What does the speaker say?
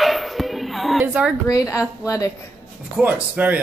Is our grade athletic? Of course, very.